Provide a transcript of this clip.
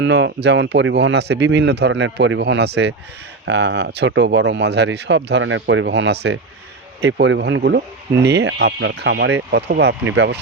যেমন পরিবহন আছে, বিভিন্ন ধরনের পরিবহন আছে, ছোট বড় মাঝারি সব ধরনের পরিবহন আছে। এই পরিবহনগুলো নিয়ে আপনার খামারে অথবা আপনি ব্যবসা।